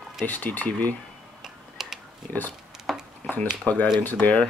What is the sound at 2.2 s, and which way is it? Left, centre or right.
Speech, left.